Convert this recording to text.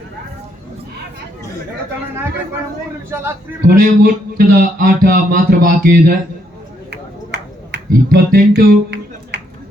ಕೊನೆಯ 3 ನಿಮಿಷದ ಆಟ ಮಾತ್ರ ಬಾಕಿ ಇದೆ. 28.